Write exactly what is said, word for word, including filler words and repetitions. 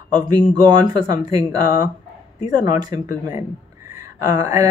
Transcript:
of being gone for something. Uh, these are not simple men. Uh, and